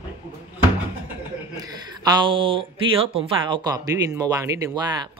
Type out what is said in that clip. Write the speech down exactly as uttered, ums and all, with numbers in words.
เอาพี่เยอะผมฝากเอากรอบ built-in มาวางนิดนึงว่า